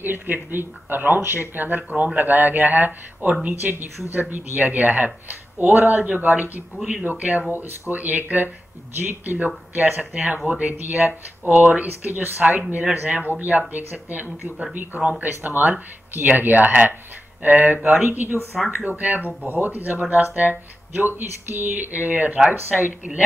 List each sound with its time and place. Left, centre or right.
0.0 s speech: right
10.7 s speech: right
18.5 s speech: centre
18.9 s speech: right